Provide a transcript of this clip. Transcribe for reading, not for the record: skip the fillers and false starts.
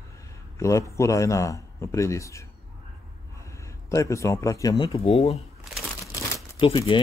Ir lá procurar aí no playlist. Tá aí, pessoal, uma plaquinha muito boa. TUF.